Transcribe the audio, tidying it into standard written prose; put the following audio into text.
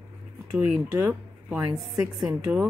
2 into 0.6 into.